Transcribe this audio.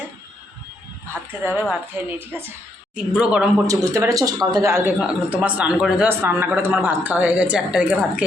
ভাত খেতে হবে, ভাত খেয়ে নিই, ঠিক আছে? তীব্র গরম পড়ছে, বুঝতে পেরেছো? সকাল থেকে আজকে তোমার স্নান করে দেওয়া, স্নান না করে তোমার ভাত খাওয়া হয়ে গেছে, একটা দিকে ভাত খেয়ে।